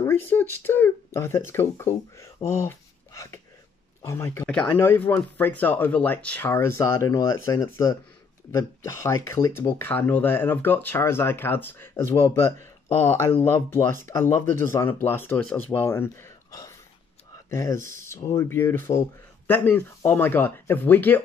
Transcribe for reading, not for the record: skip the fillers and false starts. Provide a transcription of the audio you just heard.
Research too. Oh, that's cool, cool. Oh, fuck. Oh my god. Okay, I know everyone freaks out over like Charizard and all that, saying it's the high collectible card and all that. And I've got Charizard cards as well, but oh, I love the design of Blastoise as well. And oh, that is so beautiful. That means, oh my god, if we get